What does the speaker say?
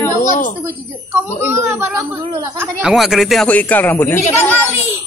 Ya Allah, habis itu gue jujur. Kamu dulu lah, baru aku dulu lah. Kan tadi Aku nggak keriting, aku ikal rambutnya. Tiga kali.